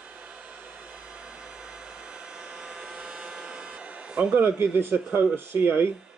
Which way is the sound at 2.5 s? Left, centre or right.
Centre.